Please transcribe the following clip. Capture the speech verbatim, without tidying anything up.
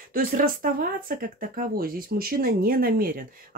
То есть расставаться как таковой здесь мужчина не намерен.